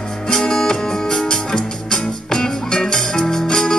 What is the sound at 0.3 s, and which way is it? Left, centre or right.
Music, left.